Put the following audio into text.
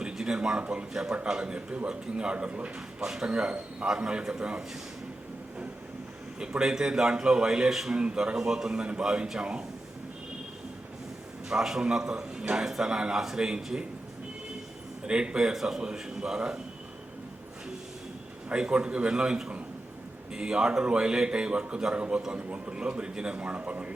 Bridge నిర్మాణ పనులు చేపట్టాలని చెప్పి వర్కింగ్ ఆర్డర్లో స్పష్టంగా 6 నెలల క్రితమే వచ్చింది. ఎప్పుడైతే దాంట్లో వైలేషన్ జరగబోతుందని భావించామో, రాష్ట్ర ఉన్నత న్యాయస్థానాన్ని ఆశ్రయించి rate payers association ద్వారా హైకోర్టుకి విన్నవించుకున్నాం. ఈ ఆర్డర్ వైలేట్ అయ్యి వర్క్ జరగబోతోంది గుంటూరులో బ్రిడ్జి నిర్మాణ పనుల్లో.